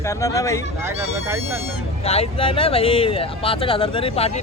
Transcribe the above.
करणार ना भाई? काय करणार? काहीच नाही. काहीच नाही ना भाई, 5,000 तरी पार्टी.